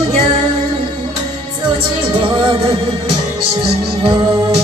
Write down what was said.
样走进我的生活。